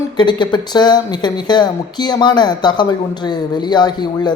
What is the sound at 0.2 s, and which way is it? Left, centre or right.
Speech, centre.